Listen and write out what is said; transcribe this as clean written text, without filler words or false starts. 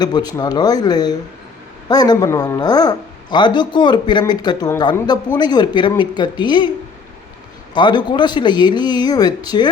போச்சுனாலோ இல்லை என்ன பண்ணுவாங்கன்னா, அதுக்கும் ஒரு பிரமிட் கட்டுவாங்க. அந்த பூனைக்கு ஒரு பிரமிட் கட்டி அது கூட சில எலியையும் வச்சு.